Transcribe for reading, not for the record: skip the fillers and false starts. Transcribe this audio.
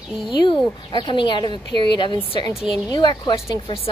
You are coming out of a period of uncertainty and you are questing for